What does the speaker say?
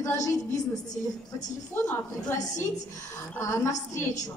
Предложить бизнес по телефону, а пригласить на встречу.